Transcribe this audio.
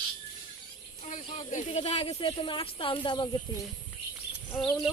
এই থেকে দেখা গেছে তুমি আসতাম দাবা গেতে।